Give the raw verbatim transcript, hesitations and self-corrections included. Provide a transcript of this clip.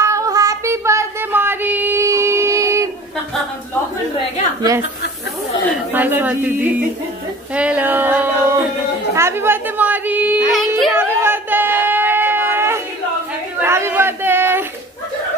Happy birthday Maureen. Vlog बन रहा है क्या? Yes. Hi Swati di. Hello. Happy birthday Maureen. Thank you. Happy birthday. Happy birthday.